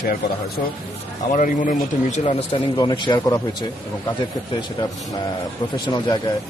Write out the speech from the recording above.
Share করা হয়। So আমার আর ইমনের মধ্যে মিউচুয়াল আন্ডারস্ট্যান্ডিংগুলো অনেক শেয়ার করা হয়েছে এবং কাজের ক্ষেত্রে সেটা প্রফেশনাল জায়গায়।